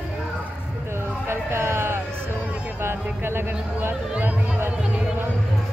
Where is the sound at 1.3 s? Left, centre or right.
Right.